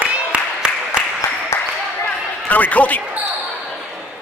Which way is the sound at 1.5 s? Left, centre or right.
Left.